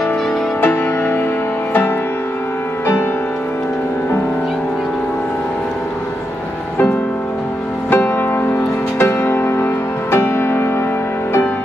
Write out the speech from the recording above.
(no speech)